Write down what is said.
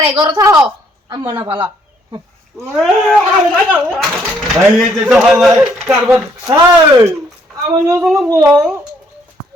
ঘরে থাকো আম্মা না বালা। এই যে তো হলাই কারবার। এই। আমার।